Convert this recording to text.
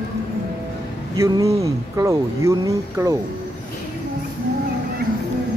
Uniqlo, Uniqlo.